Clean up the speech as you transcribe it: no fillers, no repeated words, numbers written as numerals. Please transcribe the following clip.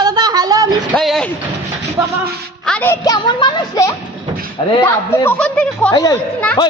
দাদা, হ্যালো। এই এই। বাবা। আরে কেমন মানুষ রে! ডাকছি আরে আপনি কখন থেকে, কথা এই এই বলছি না। ওই।